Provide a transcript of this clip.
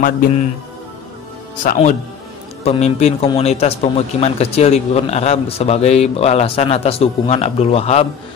Bin Saud, pemimpin komunitas pemukiman kecil di Gurun Arab, sebagai balasan atas dukungan Abdul Wahab.